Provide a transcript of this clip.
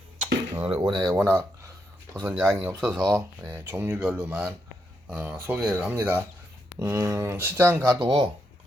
올해 워낙 버섯 양이 없어서 종류별로만 소개를 합니다. 시장 가도.